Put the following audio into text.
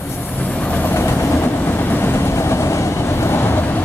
(no speech)